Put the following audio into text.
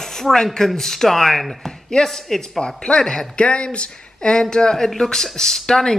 Frankenstein. Yes, it's by Plaid Hat Games, and it looks stunning.